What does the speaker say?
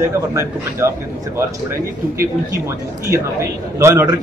जाएगा, वरना इनको पंजाब के से बाहर छोड़ेंगे, क्योंकि उनकी मौजूदगी यहाँ पे law and order.